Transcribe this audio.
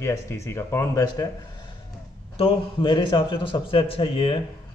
STC का कौन best है। तो मेरे हिसाब से तो सबसे अच्छा ये है।